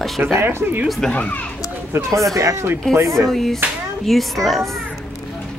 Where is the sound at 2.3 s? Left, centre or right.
Right.